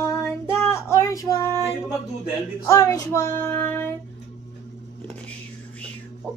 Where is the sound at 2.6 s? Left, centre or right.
Centre.